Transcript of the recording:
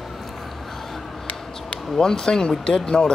One thing we did notice.